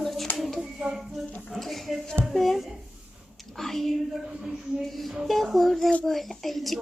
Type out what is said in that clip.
Çıkardık. Ve burada böyle ayıcık.